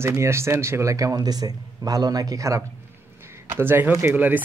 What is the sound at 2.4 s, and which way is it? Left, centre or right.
Speech, right.